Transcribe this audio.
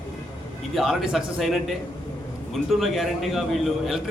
ఇది already success అయినట్టే. గుంటూరులో గ్యారంటీగా వీళ్ళు ఎలక్ట్రిక్.